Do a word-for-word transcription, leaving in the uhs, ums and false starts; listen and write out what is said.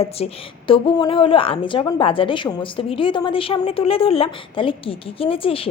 যাচ্ছে। তবু মনে হলো আমি যখন বাজারে সমস্ত ভিডিও তোমাদের সামনে তুলে ধরলাম, তাহলে কী কী কিনেছি।